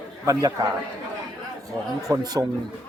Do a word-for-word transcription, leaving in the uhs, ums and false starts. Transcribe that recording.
บรรยากาศ ของคนทรง